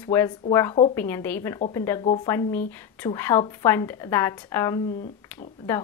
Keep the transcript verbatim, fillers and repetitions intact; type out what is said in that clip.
Was were hoping, and they even opened a GoFundMe to help fund that um, the.